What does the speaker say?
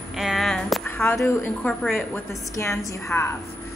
And how to incorporate with the scans you have.